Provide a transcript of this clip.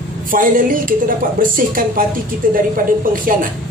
Finally, kita dapat bersihkan parti kita daripada pengkhianat.